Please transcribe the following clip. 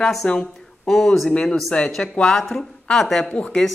Fração. 11 menos 7 é 4, até porque